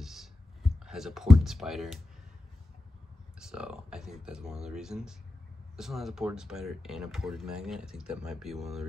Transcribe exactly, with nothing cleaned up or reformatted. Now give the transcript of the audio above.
Has a ported spider, so I think that's one of the reasons. This one has a ported spider and a ported magnet. I think that might be one of the